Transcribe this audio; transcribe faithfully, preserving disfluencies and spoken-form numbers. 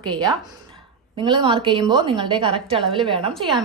ചെയ്യുക. നിങ്ങൾ മാർക്ക് ചെയ്യുമ്പോൾ നിങ്ങളുടെ കറക്റ്റ് അളവിൽ വേണം ചെയ്യാൻ.